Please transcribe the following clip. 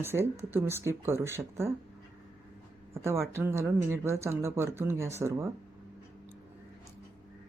असेल तर तुम्ही स्किप करू शकता. आता वाटण घालून मिनिटभर चांगलं परतून घ्या सर्व.